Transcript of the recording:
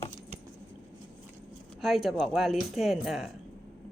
ไพ่จะบอกว่า listen.